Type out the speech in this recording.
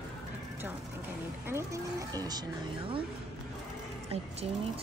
I don't think I need anything in the Asian aisle. I do need